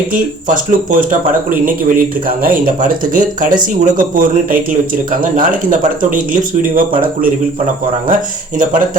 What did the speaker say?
Title first look போஸ்ட்டாக படக்குழு இன்னைக்கு வெளியிட்டிருக்காங்க. இந்த படத்துக்கு கடைசி உலக போர்னு டைட்டில் வச்சிருக்காங்க. நாளைக்கு இந்த படத்தோடைய கிளிப்ஸ் வீடியோவை படக்குழு ரிவீல் பண்ண போகிறாங்க. இந்த படத்தை.